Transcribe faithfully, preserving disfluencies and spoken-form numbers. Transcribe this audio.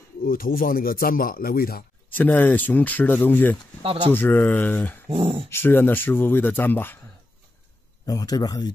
呃，投放那个糌粑来喂它。现在熊吃的东西就是寺院的师傅喂的糌粑，然后这边还有一。